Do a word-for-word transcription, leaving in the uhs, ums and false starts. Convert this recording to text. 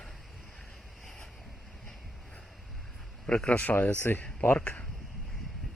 Прикрашає цей парк.